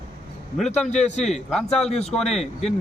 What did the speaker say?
మిళితం చేసి లంచాలు తీసుకొని దీన్ని.